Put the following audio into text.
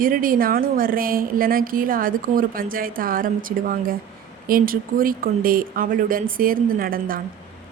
இருடி நானும் வர்றேன், இல்லைனா கீழே அதுக்கும் ஒரு பஞ்சாயத்தை ஆரம்பிச்சிடுவாங்க என்று கூறிக்கொண்டே அவளுடன் சேர்ந்து நடந்தான்.